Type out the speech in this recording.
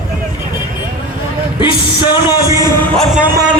বিশ্ব নবীর অপমান।